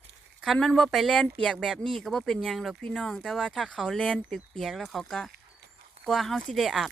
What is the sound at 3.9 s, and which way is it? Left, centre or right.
Speech, centre.